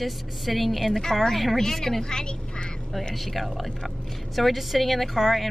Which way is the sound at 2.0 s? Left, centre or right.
Left.